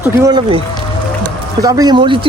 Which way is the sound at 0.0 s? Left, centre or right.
Centre.